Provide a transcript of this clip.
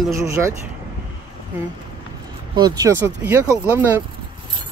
Жужжать. Вот сейчас вот ехал, главное.